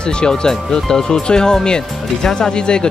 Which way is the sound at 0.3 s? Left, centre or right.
Centre.